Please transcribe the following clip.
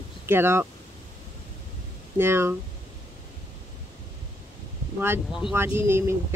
Get up. Now. Why do you need me to